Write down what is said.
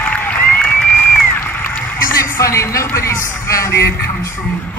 Isn't it funny? Nobody round here comes from